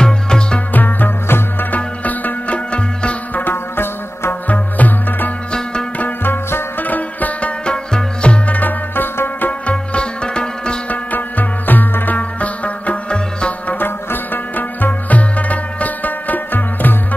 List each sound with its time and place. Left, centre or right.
0.0 s music: centre
0.7 s music: left
1.2 s music: left
1.7 s music: left
3.4 s music: left
4.5 s music: left
7.6 s music: centre
8.5 s music: left
9.5 s sitar: left
10.9 s music: left
13.7 s music: left